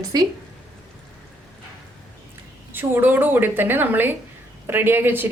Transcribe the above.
ചൂടോടുകൂടി തന്നെ നമ്മൾ റെഡിയാക്കി.